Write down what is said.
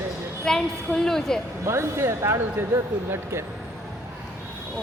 Trends ખુલ્લું છે. બંધ છે, તાળું છે, જો તું લટકે.